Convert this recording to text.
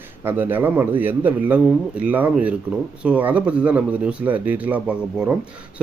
அந்த நிலமானது எந்த வில்லங்கமும் இல்லாமல் இருக்கணும். ஸோ அதை பற்றி தான் நம்ம இந்த நியூஸில் டீட்டெயிலாக பார்க்க போகிறோம். ஸோ.